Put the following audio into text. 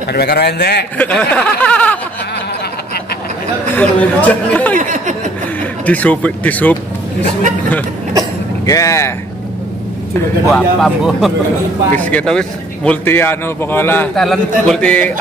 Ada karo ente. Disup, disup. Nggih. Bu apa, Bu? Wis kita wis multi anu pokoknya. Talent. Multi.